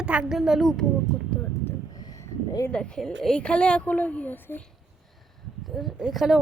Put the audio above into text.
থাকতেন তাহলে উপভোগ করতে পারতেন। এই দেখেন, এইখানে এখনো কি আছে, এখানে।